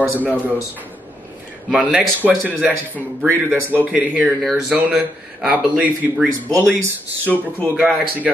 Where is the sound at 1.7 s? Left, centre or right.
Centre.